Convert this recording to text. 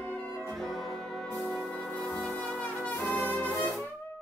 (no speech)